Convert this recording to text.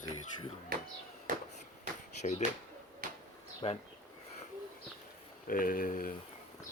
Geçiyor. Şeyde ben.